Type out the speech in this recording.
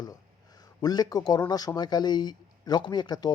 উল্লেখ্য, করোনা সময়কালে এই রকমই একটা।